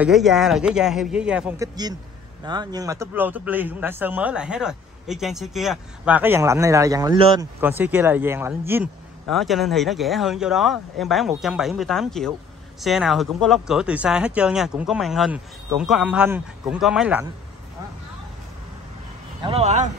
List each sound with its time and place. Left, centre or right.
0.0 s a man's voice: centre
2.4 s a man's voice: centre
7.6 s a man's voice: centre
19.4 s speech: right